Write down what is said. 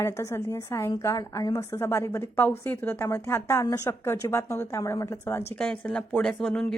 आणि आता झाली आहे सायंकाळ आणि मस्त असा बारीक बारीक पाऊस येत होता, त्यामुळे ते आता आणणं शक्य अजिबात नव्हतं. त्यामुळे म्हटलं चला, जी काही असेल ना पोळ्याच बनवून घेऊ.